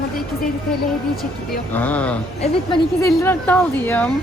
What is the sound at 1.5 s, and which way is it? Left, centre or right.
A woman's voice, centre.